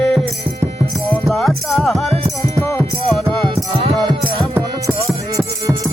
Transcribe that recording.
মৌলা তাহার জন্য পরাণ আমার কেমন করে।